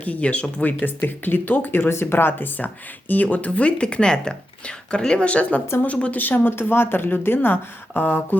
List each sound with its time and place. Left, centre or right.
0.0 s speech: left